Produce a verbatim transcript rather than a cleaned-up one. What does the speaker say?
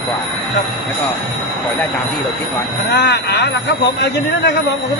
กว่า ครับ แล้วก็ปล่อยได้ตามที่เราคิดไว้ อ่าเอาล่ะครับผมเอายินดีด้วยนะครับผมขอบคุณ